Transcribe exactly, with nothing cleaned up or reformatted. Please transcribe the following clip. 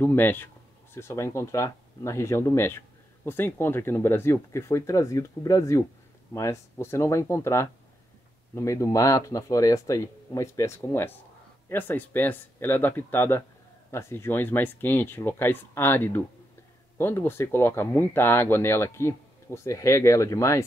Do México. Você só vai encontrar na região do México. Você encontra aqui no Brasil porque foi trazido para o Brasil, mas você não vai encontrar no meio do mato, na floresta aí, uma espécie como essa. Essa espécie ela é adaptada nas regiões mais quentes, locais áridos. Quando você coloca muita água nela aqui, você rega ela demais,